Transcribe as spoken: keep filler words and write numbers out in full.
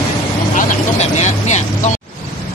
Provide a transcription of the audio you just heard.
รองเท้าหนังต้องแบบเนี้ยเนี่ยต้อง